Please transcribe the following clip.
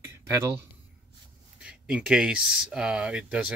Pedal in case it doesn't.